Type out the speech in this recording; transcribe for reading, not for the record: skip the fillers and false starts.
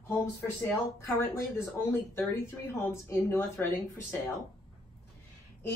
Homes for sale. Currently, there's only 33 homes in North Reading for sale.